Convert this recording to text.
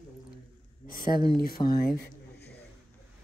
75.